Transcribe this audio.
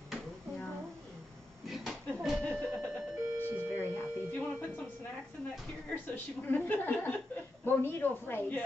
Yeah. She's very happy. Do you want to put some snacks in that carrier so she Bonito flakes. Yeah.